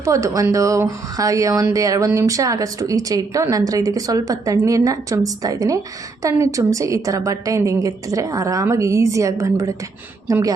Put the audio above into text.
ಹೊತ್ತು ಒಂದು ನಿಮಿಷ ಆಗಷ್ಟು ಈಚೆ ಇಟ್ಟು ನಂತರ ಇದಕ್ಕೆ ಸ್ವಲ್ಪ ತಣ್ಣೀರನ್ನ ಚುಮ್ಮಿಸ್ತಾ ಇದ್ದೀನಿ. ತಣ್ಣೀರು ಚುಮ್ಮಿಸಿ ಈ ಥರ ಬಟ್ಟೆಯಿಂದ ಹಿಂಗೆ ಎತ್ತಿದ್ರೆ ಆರಾಮಾಗಿ ಈಸಿಯಾಗಿ ಬಂದುಬಿಡುತ್ತೆ ನಮಗೆ.